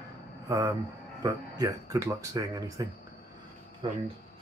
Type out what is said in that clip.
But yeah, good luck seeing anything. And